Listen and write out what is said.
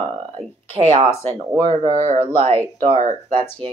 Chaos and order, light, dark, that's yin.